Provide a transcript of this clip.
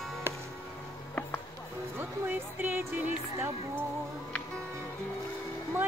Вот мы и встретились с тобой.